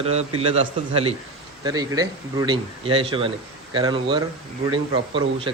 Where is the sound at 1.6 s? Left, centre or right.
Centre.